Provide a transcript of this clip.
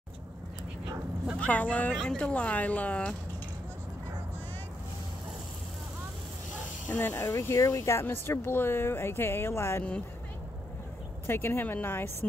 Apollo and Delilah. And then over here we got Mr. Blue, aka Aladdin, taking him a nice